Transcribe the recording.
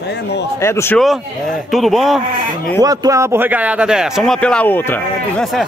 É nosso. É do senhor? É. Tudo bom? Primeiro. Quanto é uma borregaiada dessa? Uma pela outra? É 260.